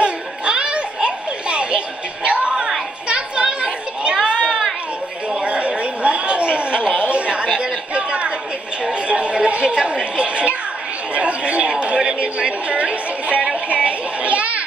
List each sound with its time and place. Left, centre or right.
0.0 s children playing: right
2.2 s music: right
3.1 s children playing: right
5.3 s a sound: right
6.5 s chuckle: right
7.1 s a sound: right
11.8 s music: right
13.7 s children playing: right